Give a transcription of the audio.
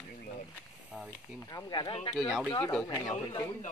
Rồi, kiếm. Không gà đó chưa nhậu đi kiếm được, hai nhậu thì kiếm.